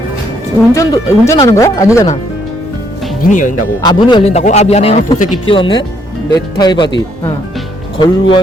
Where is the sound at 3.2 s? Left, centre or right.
Left.